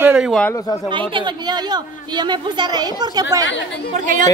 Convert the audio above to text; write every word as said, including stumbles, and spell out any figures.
Pero igual, o sea, ahí tengo el video yo. Y yo me puse a reír porque fue, porque yo.